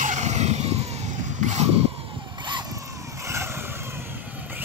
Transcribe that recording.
(no speech)